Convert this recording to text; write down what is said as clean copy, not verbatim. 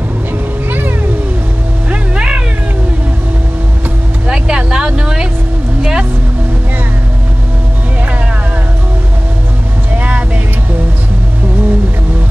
You like that loud noise? Yes? Yeah. Yeah. Yeah, baby.